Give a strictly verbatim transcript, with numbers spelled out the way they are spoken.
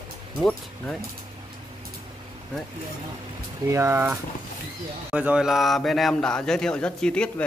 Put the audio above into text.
Mút đấy. Đấy. Thì à, vừa rồi là bên em đã giới thiệu rất chi tiết về.